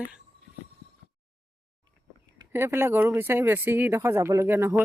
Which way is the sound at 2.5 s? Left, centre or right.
Right.